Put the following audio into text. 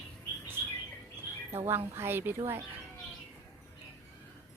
ระวังภัยไปด้วย